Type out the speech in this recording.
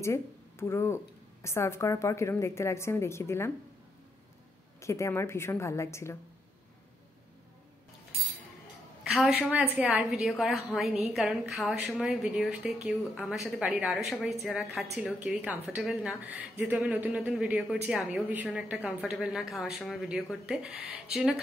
যে পুরো সার্ভ করার পর কিরম দেখতে লাগছে আমি দেখিয়ে দিলাম। খেতে আমার ভীষণ ভালো লাগছিল। খাওয়ার সময় আজকে আর ভিডিও করা হয়নি, কারণ খাওয়ার সময় ভিডিওতে কেউ আমার সাথে বাড়ির আরও সবাই যারা খাচ্ছিল কেউই কমফোর্টেবল না। যেহেতু আমি নতুন নতুন ভিডিও করছি, আমিও ভীষণ একটা কমফোর্টেবল না খাওয়ার সময় ভিডিও করতে, সেজন্য।